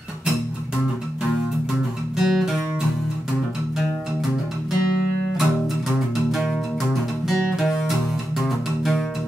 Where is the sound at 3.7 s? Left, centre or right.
Centre.